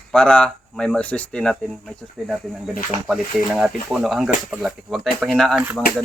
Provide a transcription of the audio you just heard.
Para may sustain natin ang ganitong quality ng ating puno hanggang sa paglaki. Huwag tayong panghinaan sa mga